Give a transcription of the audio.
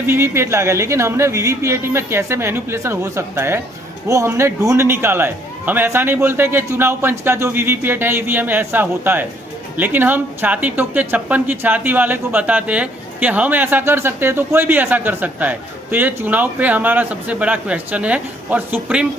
VVPAT लगा, लेकिन हमने वीवीपीएटी में कैसे मैनिपुलेशन हो सकता है वो हमने ढूंढ निकाला है। हम ऐसा नहीं बोलते कि चुनाव पंच का जो वीवीपैट है, ईवीएम ऐसा होता है, लेकिन हम छाती ठोक के 56 की छाती वाले को बताते हैं कि हम ऐसा कर सकते हैं तो कोई भी ऐसा कर सकता है। तो ये चुनाव पे हमारा सबसे बड़ा क्वेश्चन है और सुप्रीम।